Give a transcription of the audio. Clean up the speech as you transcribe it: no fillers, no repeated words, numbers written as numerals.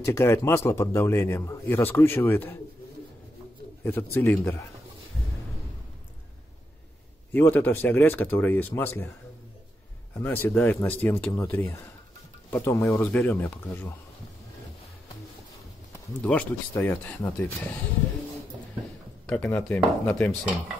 Вытекает масло под давлением и раскручивает этот цилиндр. И вот эта вся грязь, которая есть в масле, она оседает на стенке внутри. Потом мы его разберем, я покажу. Два штуки стоят на ТЭПе. Как и на ТЭМ-7.